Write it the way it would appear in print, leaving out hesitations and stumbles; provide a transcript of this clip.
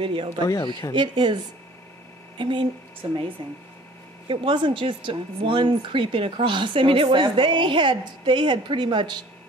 Video, but Oh yeah, we can. It is, I mean, It's amazing. It wasn't just one creeping across. I mean, it was, they had pretty much